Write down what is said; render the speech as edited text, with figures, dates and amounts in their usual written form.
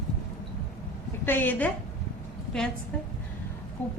একটা এ দে, পেঁচ দে।